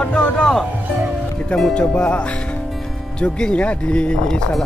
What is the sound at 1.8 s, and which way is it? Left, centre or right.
Speech, centre.